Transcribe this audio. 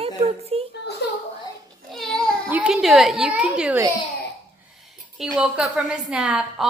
Hey, Brooksie. You can do it. You can do it. He woke up from his nap.